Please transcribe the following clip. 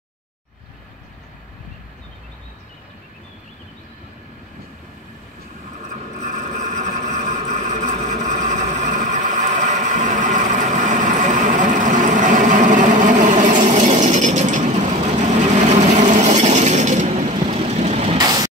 (no speech)